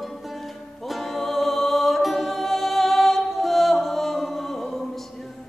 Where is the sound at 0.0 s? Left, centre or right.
Centre.